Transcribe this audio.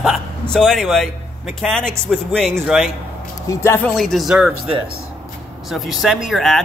So anyway, Mechanics with Wings, right? He definitely deserves this. So if you send me your address,